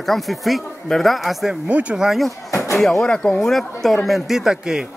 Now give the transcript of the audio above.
Huracán Fifí, ¿verdad? Hace muchos años, y ahora con una tormentita que